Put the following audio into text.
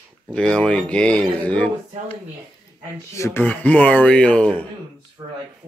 Look at how many games, dude. Was telling me, and she Super Mario. For like.